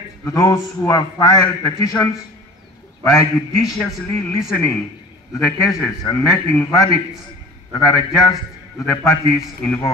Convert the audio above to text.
To those who have filed petitions by judiciously listening to the cases and making verdicts that are just to the parties involved.